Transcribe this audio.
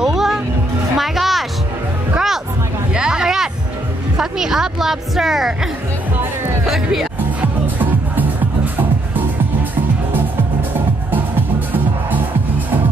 Oh my gosh. Girls. Yes. Oh my God. Fuck me up, lobster. Fuck me up.